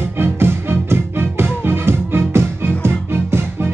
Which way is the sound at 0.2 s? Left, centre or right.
Right.